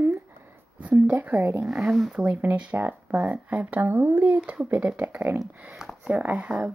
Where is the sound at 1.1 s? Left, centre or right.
Right.